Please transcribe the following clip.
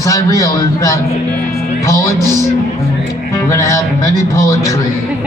Cyrea, we've got poets. We're going to have many poetry.